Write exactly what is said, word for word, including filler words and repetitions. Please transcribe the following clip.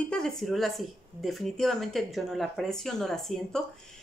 De ciruela sí, definitivamente yo no la aprecio, no la siento.